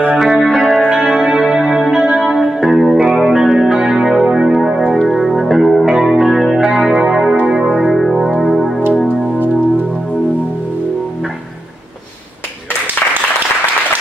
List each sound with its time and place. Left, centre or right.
0.2 s music: centre
0.7 s music: right
1.0 s music: centre
4.9 s music: centre
7.8 s music: centre